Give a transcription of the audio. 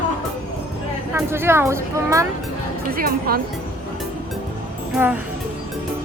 한 2시간 50분만? 2시간 반? 아.